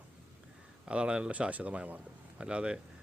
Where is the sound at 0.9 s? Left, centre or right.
Centre.